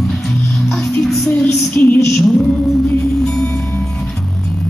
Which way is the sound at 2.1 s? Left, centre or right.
Centre.